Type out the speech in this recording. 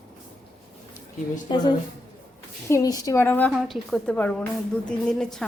কি মিষ্টি বানাবো এখনো ঠিক করতে পারবো না, 2-3 দিনের ছানা।